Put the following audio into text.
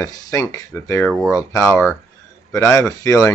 Think that they are world power, but I have a feeling.